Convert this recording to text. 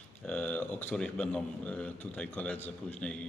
O których będą tutaj koledzy później.